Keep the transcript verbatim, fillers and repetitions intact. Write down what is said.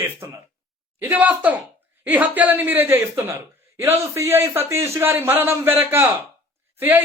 చేయిస్తున్నారు. ఇది వాస్తవం. ఈ హత్యలన్నీ మీరే చేయిస్తున్నారు. ఈరోజు సిఐ సతీష్ గారి మరణం వెనక సిఐ.